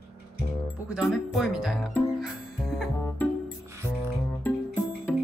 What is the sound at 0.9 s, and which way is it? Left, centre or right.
Music, centre.